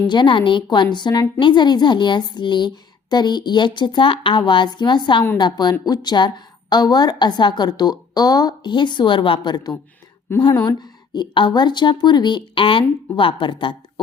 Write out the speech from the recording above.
व्यंजनाने, कॉन्सनंटने जरी झाली असली तरी एचचा आवाज किंवा साऊंड आपण उच्चार अवर असा करतो, अ हे स्वर वापरतो, म्हणून अवरच्या पूर्वी ॲन वापरतात.